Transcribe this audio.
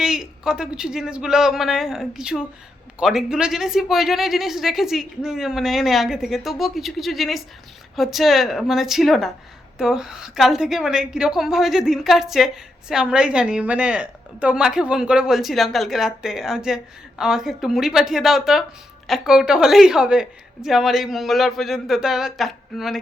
এই কত কিছু জিনিসগুলো মানে কিছু অনেকগুলো জিনিসই প্রয়োজনীয় জিনিস রেখেছি মানে এনে আগে থেকে, তবুও কিছু কিছু জিনিস হচ্ছে মানে ছিল না। তো কাল থেকে মানে কীরকমভাবে যে দিন কাটছে সে আমরাই জানি। মানে তো মাকে ফোন করে বলছিলাম কালকে রাত্রে যে আমাকে একটু মুড়ি পাঠিয়ে দাও তো, এক কৌটো হলেই হবে, যে আমার এই মঙ্গলবার পর্যন্ত তারা মানে।